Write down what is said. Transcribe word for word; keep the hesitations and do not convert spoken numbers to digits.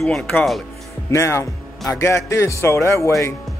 You want to call it. Now, I got this so that way.